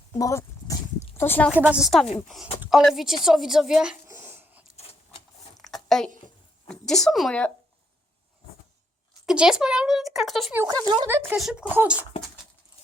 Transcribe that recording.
Bo ktoś nam chyba zostawił. Ale wiecie co, widzowie? Ej, gdzie są moje... Gdzie jest moja lornetka? Ktoś mi ukradł lornetkę, szybko chodź.